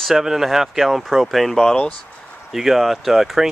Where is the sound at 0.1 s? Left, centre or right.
Centre.